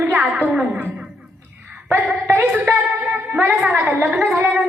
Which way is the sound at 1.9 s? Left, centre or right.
Right.